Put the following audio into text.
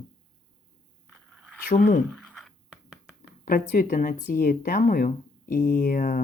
Чому? Працюйте над цією темою і.